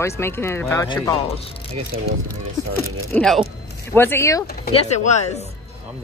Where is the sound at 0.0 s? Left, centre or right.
Centre.